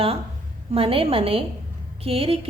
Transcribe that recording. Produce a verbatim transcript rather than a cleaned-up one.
ಮನೆ ಮನೆ, ಕೇರಿ.